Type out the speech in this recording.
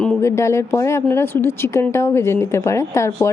মুগের ডালের পরে আপনারা শুধু চিকেনটাও ভেজে নিতে পারেন, তারপরে।